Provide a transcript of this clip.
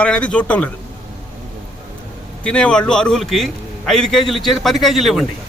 అనేది చూడటం లేదు. తినేవాళ్ళు అర్హులకి 5 కేజీలు ఇచ్చేది 10 కేజీలు ఇవ్వండి.